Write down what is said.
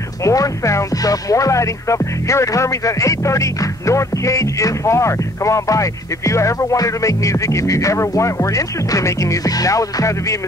More sound stuff, more lighting stuff here at Hermes at 830 North Cage in Pharr. Come on by. If you ever wanted to make music, if you ever were interested in making music, now is the time to be a